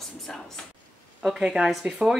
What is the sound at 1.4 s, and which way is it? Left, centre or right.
Speech, centre.